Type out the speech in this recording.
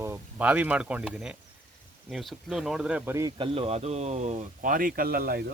ಬಾವಿ ಮಾಡ್ಕೊಂಡಿದ್ದೀನಿ. ನೀವು ಸುತ್ತಲೂ ನೋಡಿದ್ರೆ ಬರೀ ಕಲ್ಲು, ಅದು ಕ್ವಾರಿ ಕಲ್ಲಲ್ಲ ಇದು.